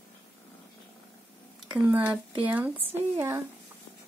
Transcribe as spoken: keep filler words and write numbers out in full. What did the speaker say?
Конопенция.